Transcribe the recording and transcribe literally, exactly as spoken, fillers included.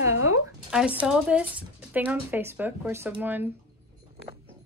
I saw this thing on Facebook where someone